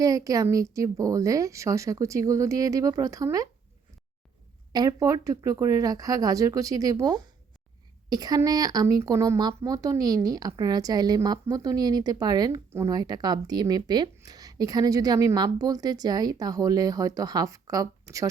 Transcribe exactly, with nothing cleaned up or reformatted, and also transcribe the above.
একে আমি একটি বোলে শসা কুচিগুলো দিয়ে দিব প্রথমে। এরপর টুকরো করে রাখা গাজর কুচি দেব। এখানে আমি কোনো মাপ মতো নিইনি, আপনারা চাইলে মাপ মতো নিয়ে নিতে পারেন কোনো একটা কাপ দিয়ে মেপে। এখানে যদি আমি মাপ বলতে চাই তাহলে হয়তো হাফ কাপ।